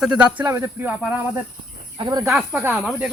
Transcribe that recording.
যাচ্ছিলাম, এই যে প্রিয় আপারা আমাদের একেবারে গাছ পাকা আম। আমি।